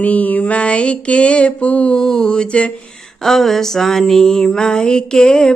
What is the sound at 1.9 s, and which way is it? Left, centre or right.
Mantra, centre.